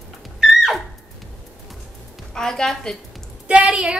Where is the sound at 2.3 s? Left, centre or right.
Centre.